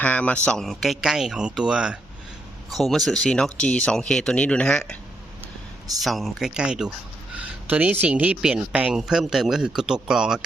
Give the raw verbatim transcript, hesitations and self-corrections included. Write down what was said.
พามาส่องใกล้ ๆ ของตัว โคมัสึซีน็อก จี สอง เค ตัวนี้ดูนะฮะ ส่องใกล้ ๆ ดู ตัวนี้สิ่งที่เปลี่ยนแปลงเพิ่มเติมก็คือตัวกรองอากาศ